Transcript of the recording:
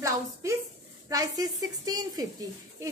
Blouse piece, price is 1650.